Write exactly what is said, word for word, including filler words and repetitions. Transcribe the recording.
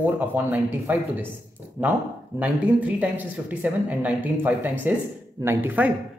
Upon ninety-five to this. Now nineteen three times is fifty-seven and nineteen five times is ninety-five.